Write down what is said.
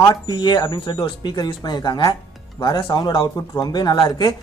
Hot PA அப்படின்னு சொல்லிட்டு ஒரு ஸ்பீக்கர் யூஸ் பண்ணியிருக்காங்க. வர சவுண்டோட அவுட்புட் ரொம்ப நல்லா இருக்கு.